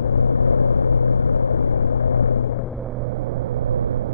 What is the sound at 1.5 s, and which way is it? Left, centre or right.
Vehicle, left.